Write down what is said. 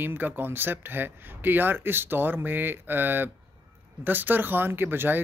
का कॉन्सेप्ट है कि यार इस दौर में दस्तरखान के बजाय।